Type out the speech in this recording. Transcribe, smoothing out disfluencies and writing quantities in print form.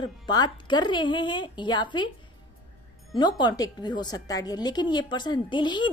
बात कर रहे हैं या फिर नो कांटेक्ट भी हो सकता है डियर, लेकिन ये पर्सन दिल ही